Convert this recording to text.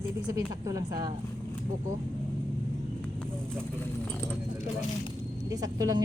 Ibig sabihin sakto lang sa buko. Sakto lang yung Sakto lang yun. Hindi, sakto lang.